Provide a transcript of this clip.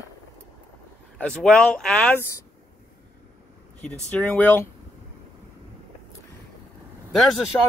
as well as heated steering wheel. There's a shot